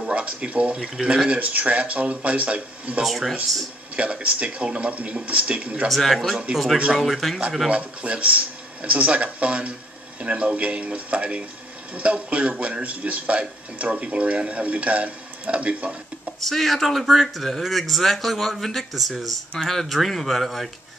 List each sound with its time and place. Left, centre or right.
0.1 s a man's voice: right
3.0 s speech: centre
3.9 s a man's voice: right
5.9 s speech: centre
7.7 s a man's voice: right
16.3 s speech: centre